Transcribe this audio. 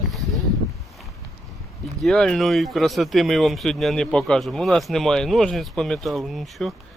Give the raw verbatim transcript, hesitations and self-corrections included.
Ідеальної красоти ми вам сьогодні не покажемо. У нас немає ножниць по металу, нічого.